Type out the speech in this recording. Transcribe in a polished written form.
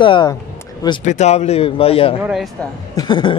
Respetable, vaya. La señora esta.